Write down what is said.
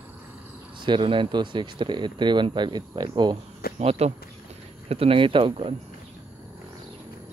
0926383158 5. Oh, mo to. Ito nangita og kuan.